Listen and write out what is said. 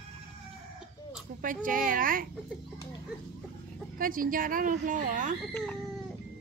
Kuv pais tsev lawm. Koj tsis nco dab laug hlau os?